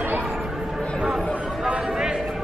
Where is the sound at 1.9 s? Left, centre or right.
Centre.